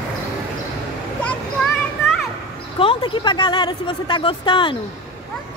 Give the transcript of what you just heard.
Que foi, mãe? Conta aqui pra galera se você tá gostando. Eu